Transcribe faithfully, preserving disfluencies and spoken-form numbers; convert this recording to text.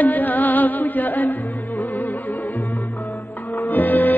Pujaanku.